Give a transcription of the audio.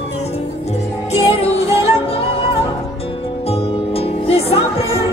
Quiero del amor desaprender.